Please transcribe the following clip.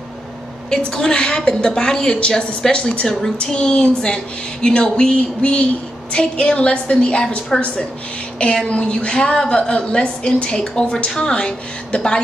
It's going to happen. The body adjusts, especially to routines, and you know, we take in less than the average person. And when you have a less intake over time, the body